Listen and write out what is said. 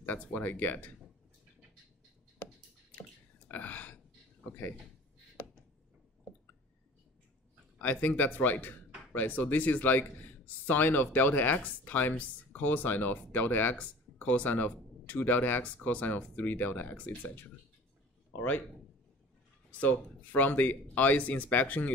That's what I get. Okay. I think that's right, right? So this is like sine of delta x times cosine of delta x, cosine of 2 delta x, cosine of 3 delta x, etc. All right. So from the eyes inspection,